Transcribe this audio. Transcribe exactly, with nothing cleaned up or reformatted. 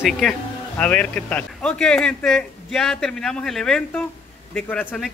Así que a ver qué tal. Ok, gente, ya terminamos el evento. De corazón.